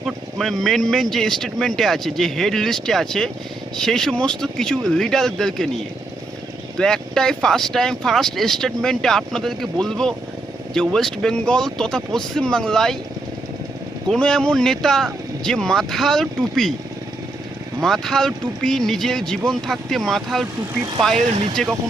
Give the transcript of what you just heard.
মানে main main যে স্টেটমেন্টে আছে, যে হেড লিস্টে আছে, সেই সমস্ত কিছু লিডারদেরকে নিয়ে। তো একটাই first time first স্টেটমেন্টে আপনাদেরকে বলবো যে ওয়েস্ট বেঙ্গল তথা পশ্চিমবাংলায় কোনো এমন নেতা যে মাথার টুপি নিজের জীবন থাকতে মাথার টুপি পায়ের নিচে কখনো।